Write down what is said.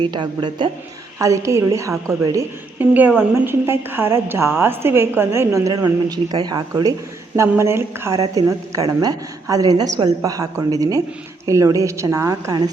ಆಗಿಬಿಡುತ್ತೆ. ಅದಕ್ಕೆ ಈರುಳ್ಳಿ ಹಾಕೋಬೇಡಿ. ನಿಮಗೆ ಒಣಮೆಣ್ಸಿನ್ಕಾಯಿ ಖಾರ ಜಾಸ್ತಿ ಬೇಕು ಅಂದರೆ ಇನ್ನೊಂದೆರಡು ಒಣಮೆಣ್ಸಿನ್ಕಾಯಿ ಹಾಕ್ಕೊಳ್ಳಿ. ನಮ್ಮ ಮನೇಲಿ ಖಾರ ತಿನ್ನೋದು ಕಡಿಮೆ, ಆದ್ದರಿಂದ ಸ್ವಲ್ಪ ಹಾಕ್ಕೊಂಡಿದ್ದೀನಿ. ಇಲ್ಲಿ ನೋಡಿ ಎಷ್ಟು ಚೆನ್ನಾಗಿ ಕಾಣಿಸ್ತಾ.